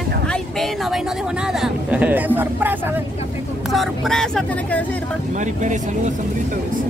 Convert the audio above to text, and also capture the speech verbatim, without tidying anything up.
Ay, vino, ve, y no dijo nada. De sorpresa, ve. Sorpresa tiene que decir. Mari Pérez, saludos, Sandrita.